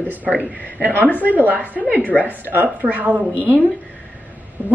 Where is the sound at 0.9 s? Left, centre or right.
Left.